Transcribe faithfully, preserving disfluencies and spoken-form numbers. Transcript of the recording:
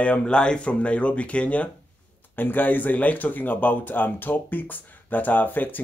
I am live from Nairobi, Kenya. And guys, I like talking about um, topics that are affecting.